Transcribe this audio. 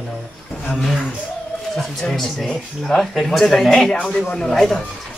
आमेन। ल, फेरि पछि भेट्ने है। आउँदै गर्नु होला है त।